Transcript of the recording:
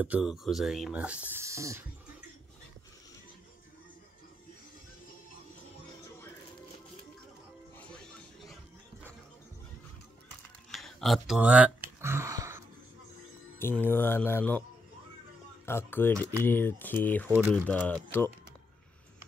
がとうございます。あとは、イグアナのアクリルキーホルダーと、